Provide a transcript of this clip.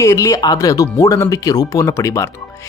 ಇರಲಿ, ಆದರೆ ಅದು ಮೂಢನಂಬಿಕೆ ರೂಪವನ್ನು ಪಡಿಬಾರ್ದು.